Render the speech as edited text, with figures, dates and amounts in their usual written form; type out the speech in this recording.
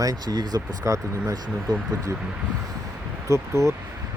Менше їх запускати в Німеччину і тому подібне. Тобто, от.